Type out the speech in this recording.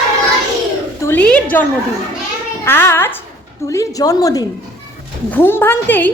তুলির জন্মদিন। আজ তুলির জন্মদিন। ঘুম ভাঙতেই।